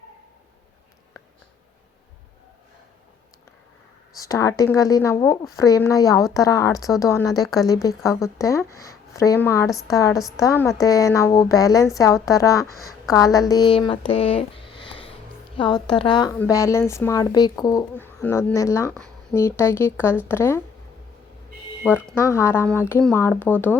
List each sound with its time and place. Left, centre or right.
4.2 s speech: centre
21.9 s speech: centre